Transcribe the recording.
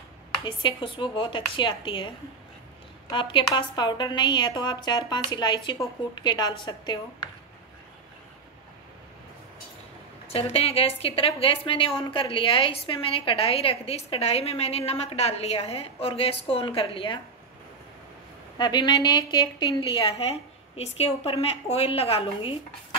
इससे खुशबू बहुत अच्छी आती है। आपके पास पाउडर नहीं है तो आप 4-5 इलायची को कूट के डाल सकते हो। चलते हैं गैस की तरफ। गैस मैंने ऑन कर लिया है। इसमें मैंने कढ़ाई रख दी। इस कढ़ाई में मैंने नमक डाल लिया है और गैस को ऑन कर लिया। अभी मैंने एक केक टिन लिया है, इसके ऊपर मैं ऑयल लगा लूँगी।